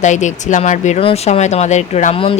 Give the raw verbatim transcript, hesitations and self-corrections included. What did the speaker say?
তাই দেখছিলাম। আর বেরোনোর সময় তোমাদের একটু রাম মন্দির।